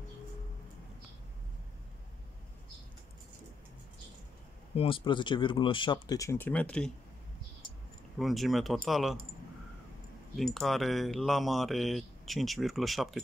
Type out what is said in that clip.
11,7 cm lungime totală, din care lama are 5,7